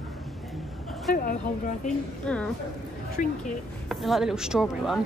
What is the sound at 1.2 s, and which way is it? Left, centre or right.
Speech, left.